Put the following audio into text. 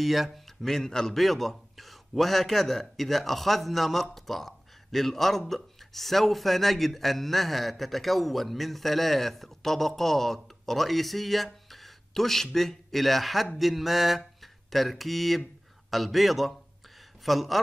من البيضة. وهكذا إذا أخذنا مقطع للأرض سوف نجد أنها تتكون من ثلاث طبقات رئيسية تشبه إلى حد ما تركيب البيضة. فالأرض.